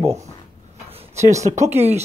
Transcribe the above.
Since the cookies